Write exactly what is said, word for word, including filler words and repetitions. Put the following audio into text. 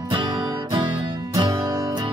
(no speech)